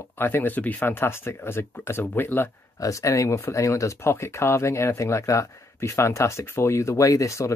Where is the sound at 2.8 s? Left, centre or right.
Left.